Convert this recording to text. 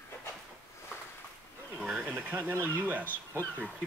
Anywhere in the continental U.S. Hope through.